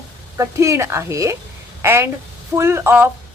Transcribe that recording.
कठीण आहे, and full of.